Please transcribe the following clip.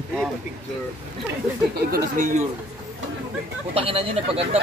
Picture. Ikaw na si Mayor. Putang ina niyo, napaganda.